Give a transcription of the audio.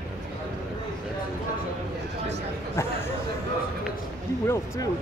You will too.